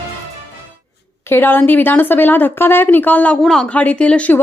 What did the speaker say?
खेड आळंदी विधानसभेला धक्कादायक निकाल लागून आघाडीतील.